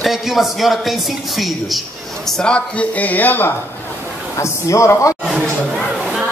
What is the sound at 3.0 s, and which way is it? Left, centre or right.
Speech, left.